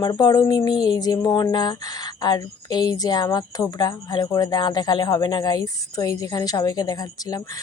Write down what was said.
আমার বড় মিমি, এই যে মনা, আর এই যে আমার থোবড়া, ভালো করে না দেখালে হবে না গাইস। তো এই যেখানে সবাইকে দেখাচ্ছিলাম।